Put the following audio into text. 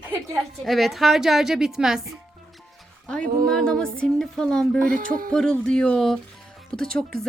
Gerçekten. Evet, harca harca bitmez. Ay bunlar da ama simli falan böyle çok parıldıyor. Bu da çok güzel.